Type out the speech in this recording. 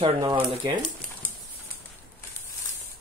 Turn around again.